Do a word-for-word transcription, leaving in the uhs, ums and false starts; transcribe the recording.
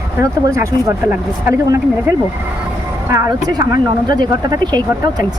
তা সত্ত্বেও বলছে শাশুড়ির ঘরটা লাগবে, তাহলে কি ওনাকে মেরে ফেলবো? আর হচ্ছে আমার ননদরা যে ঘরটা থাকে সেই ঘরটাও চাইছে।